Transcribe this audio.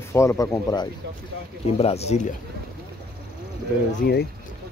Fora pra comprar aí. Aqui em Brasília. Belezinha aí?